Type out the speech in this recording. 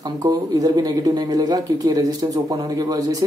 हमको इधर भी नेगेटिव नहीं मिलेगा क्योंकि रेजिस्टेंस ओपन होने की वजह से।